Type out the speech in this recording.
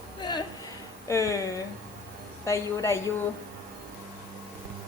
เออ ได้อยู่ได้อยู่